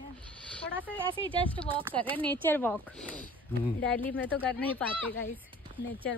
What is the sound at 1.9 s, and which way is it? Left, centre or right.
Speech, centre.